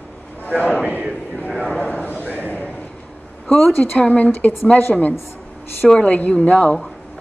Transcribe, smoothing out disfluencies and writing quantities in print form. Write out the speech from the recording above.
Tell me if you now understand. Who determined its measurements? Surely you know.